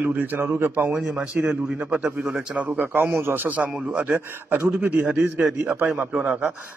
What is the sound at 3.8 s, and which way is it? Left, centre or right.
Speech, centre.